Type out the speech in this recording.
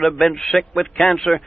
Have been sick with cancer.